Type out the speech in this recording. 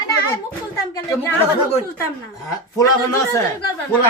না, মুখ খুলতাম কেন? মুখ খুলে কথা কই। মুখ খুলতাম না। হ্যাঁ, ফুলা ভালো আছে। ফুলা।